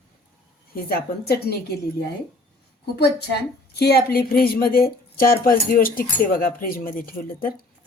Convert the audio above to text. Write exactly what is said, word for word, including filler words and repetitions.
हीच आपण चटणी केलेली आहे, खूपच छान. ही आपली फ्रीजमध्ये चार पाच दिवस टिकते बघा, फ्रीजमध्ये ठेवलं तर.